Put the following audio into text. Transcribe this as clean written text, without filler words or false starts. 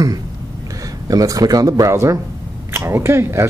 And let's click on the browser. Okay, as